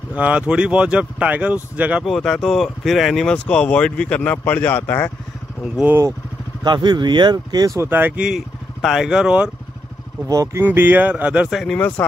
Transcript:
थोड़ी बहुत जब टाइगर उस जगह पे होता है तो फिर एनिमल्स को अवॉइड भी करना पड़ जाता है। वो काफ़ी रेयर केस होता है कि टाइगर और walking dear others animals.